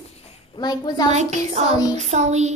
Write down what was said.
Mike Wazowski, Mike, Sully.